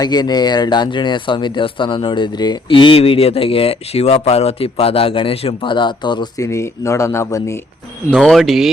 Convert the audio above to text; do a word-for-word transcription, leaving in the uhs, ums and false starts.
ಹಾಗೇನೆ ಎರಡು ಆಂಜನೇಯ ಸ್ವಾಮಿ ದೇವಸ್ಥಾನ ನೋಡಿದ್ರಿ. ಈ ವಿಡಿಯೋದಾಗೆ ಶಿವ ಪಾರ್ವತಿ ಪಾದ, ಗಣೇಶನ ಪಾದ ತೋರಿಸ್ತೀನಿ, ನೋಡೋಣ ಬನ್ನಿ. ನೋಡಿ.